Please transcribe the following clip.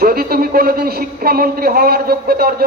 যদি তুমি কোনোদিন শিক্ষামন্ত্রী হওয়ার যোগ্যতা অর্জন